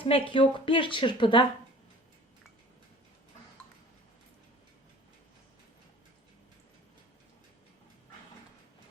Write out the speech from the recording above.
Etmek yok, bir çırpıda.